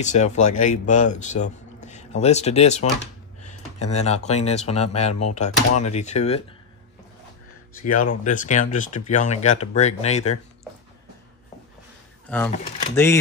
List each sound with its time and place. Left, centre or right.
0.0 s speech: left
7.8 s speech: left
12.3 s speech: centre